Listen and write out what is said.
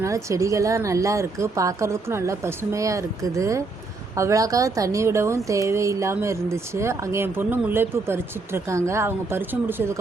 அதனால் செடிகள்லாம் நல்லா இருக்குது, பார்க்குறதுக்கும் நல்லா பசுமையாக இருக்குது. அவ்வளோக்காக தண்ணி விடவும் தேவையில்லாமல் இருந்துச்சு. அங்கே என் பொண்ணு முல்லைப்பூ பறிச்சிட்ருக்காங்க. அவங்க பறித்து முடிச்சதுக்கு.